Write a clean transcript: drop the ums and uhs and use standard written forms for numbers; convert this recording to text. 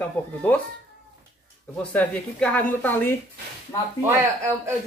Um pouco do doce. Eu vou servir aqui porque a Raimunda tá ali na pia. Olha, eu